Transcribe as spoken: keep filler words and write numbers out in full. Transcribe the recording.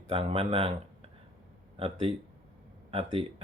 ตังมะนัง อติ อติ